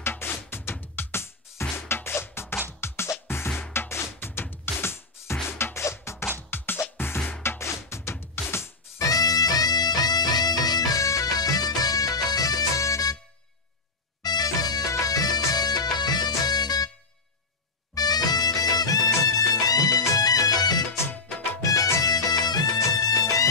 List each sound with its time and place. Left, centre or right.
0.0 s music: left
6.5 s music: left
9.0 s music: left
14.4 s music: left
17.9 s music: left
21.5 s music: left
22.0 s music: left